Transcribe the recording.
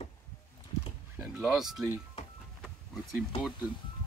And lastly, what's important